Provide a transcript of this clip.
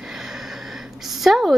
So